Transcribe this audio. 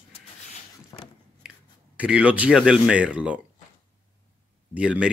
Trilogia del Merlo di Elmerino.